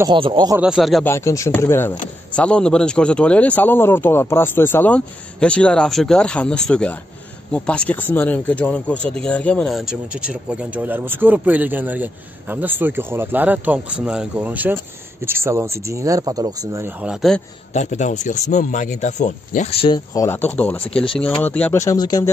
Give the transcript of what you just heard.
Hozir oxirida sizlarga bankini tushuntirib beraman. Salonni birinchi ko'rsatib olaylik. Salonlar, o'rtoqlar, простой salon, eshiklari обшивка lar hamda стойка lar. Bu pastki qismlarni ham jonim ko'rsatadiganlarga mana ancha muncha chirib qolgan joylari bo'lsa ko'rib qo'yadiganlarga hamda стойка holatlari, tom qismlarining ko'rinishi, ichki salon сиденье lar, потолок qismlarining holati, torpeda ustki qismi, magnitofon. Yaxshi holati, xudo xohlasa kelishilgan holatda gaplashamiz ekan.